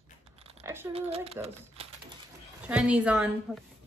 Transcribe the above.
I actually really like those. Trying these on.